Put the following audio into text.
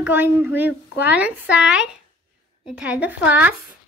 We've gone inside and tie the floss.